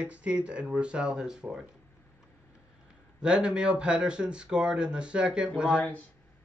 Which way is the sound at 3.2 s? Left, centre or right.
Centre.